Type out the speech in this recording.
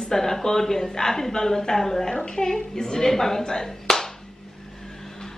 That called me and said, "Happy Valentine." I'm like, okay, it's today Valentine.